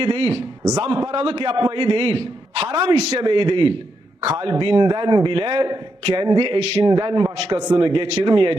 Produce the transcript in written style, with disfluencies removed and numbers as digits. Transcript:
Değil, zamparalık yapmayı değil, haram işlemeyi değil, kalbinden bile kendi eşinden başkasını geçirmeyecek.